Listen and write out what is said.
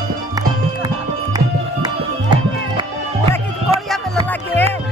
पूरा किस गोलियां मिलने लगे।